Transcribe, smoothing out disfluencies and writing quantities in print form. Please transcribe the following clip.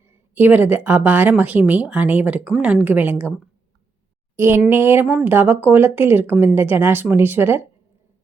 இவரது அபார மகிமை அனைவருக்கும் நன்கு விளங்கும். எந்நேரமும் தவக்கோலத்தில் இருக்கும் இந்த ஜடாமுனீஸ்வரர்.